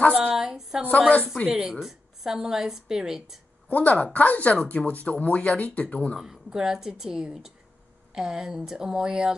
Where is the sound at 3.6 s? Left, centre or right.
Left.